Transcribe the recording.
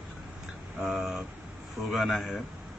वो गाना है।